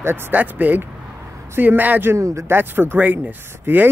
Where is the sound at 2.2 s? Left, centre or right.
Right.